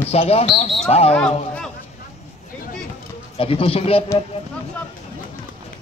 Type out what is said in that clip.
Saga, foul. Substitution ref.